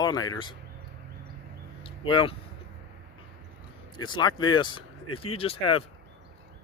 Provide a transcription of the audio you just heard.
Pollinators. Well, it's like this. If you just have